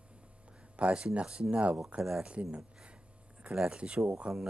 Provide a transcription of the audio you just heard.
Паасинарсинаавоқ калааллиннут калааллисуу.